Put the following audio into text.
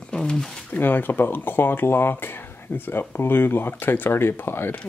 The thing I like about Quadlock is that blue Loctite's already applied.